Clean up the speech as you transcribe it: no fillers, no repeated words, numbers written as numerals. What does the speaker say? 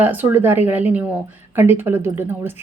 ಸುಳ್ಳು ದಾರಿಗಳಲ್ಲಿ ನೀವು ಖಂಡಿತವಾಗ್ಲೂ ದುಡ್ಡನ್ನು ಉಳಿಸ್ಲಿಕ್ಕೆ.